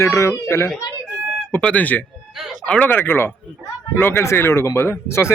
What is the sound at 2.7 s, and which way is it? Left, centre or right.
Speech, left.